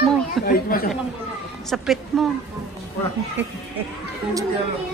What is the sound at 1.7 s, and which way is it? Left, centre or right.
Speech, centre.